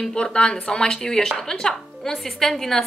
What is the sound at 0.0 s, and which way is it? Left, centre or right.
A woman's voice, left.